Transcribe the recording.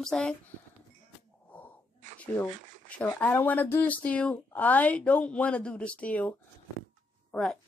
I'm saying? Chill, chill. I don't want to do this to you. I don't want to do this to you. Alright.